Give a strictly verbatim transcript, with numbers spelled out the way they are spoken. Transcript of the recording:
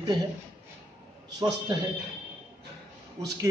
हैं, स्वस्थ है, उसके।